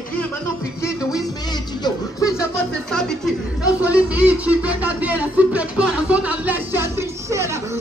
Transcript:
Rima no pique do Smith, yo. Seja, você sabe que eu sou limite verdadeira. Se prepara, Zona Leste é a trincheira.